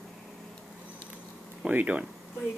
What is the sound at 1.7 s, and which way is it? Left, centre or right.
Speech, right.